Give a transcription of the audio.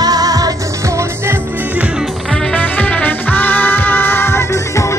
I just wanna dance with you. I just wanna.